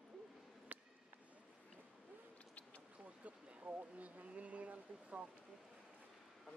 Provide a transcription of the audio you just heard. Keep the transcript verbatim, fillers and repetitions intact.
ធួគឹបលែ ប្រូនេះមានមើលណានទីសោះ។